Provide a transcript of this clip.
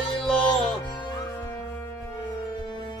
Lo.